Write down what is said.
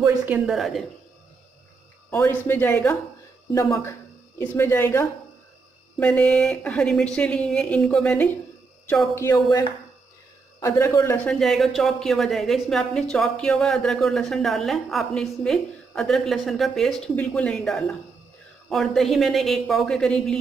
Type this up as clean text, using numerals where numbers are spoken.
वो इसके अंदर आ जाए। और इसमें जाएगा नमक, इसमें जाएगा, मैंने हरी मिर्चें ली हैं, इनको मैंने चॉप किया हुआ है। अदरक और लहसुन जाएगा, चॉप किया हुआ जाएगा। इसमें आपने चॉप किया हुआ अदरक और लहसुन डालना है, आपने इसमें अदरक लहसुन का पेस्ट बिल्कुल नहीं डालना। और दही मैंने 1 पाव के करीब ली।